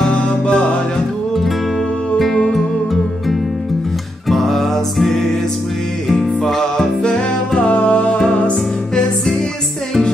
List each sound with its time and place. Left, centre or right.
0.1 s music: left
2.1 s music: centre
7.5 s music: left